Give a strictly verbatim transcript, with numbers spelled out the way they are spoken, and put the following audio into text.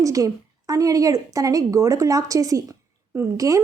Game అని అడిగాడు తనని గోడకు లాక్ చేసి. గేమ్.